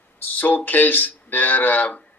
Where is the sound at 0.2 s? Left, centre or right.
Left.